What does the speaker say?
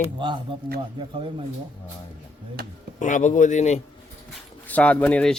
વાહ બાપુ વાહ, દેખાવ એમાં આવ્યો. મા ભગવતીની સાદ બની રહી.